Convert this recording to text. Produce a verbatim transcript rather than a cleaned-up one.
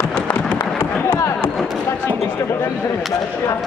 Stačí, když to bude.